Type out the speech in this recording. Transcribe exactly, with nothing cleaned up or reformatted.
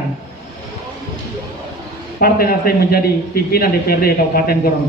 Partai Nasdem menjadi pimpinan D P R D Kabupaten Gorontalo.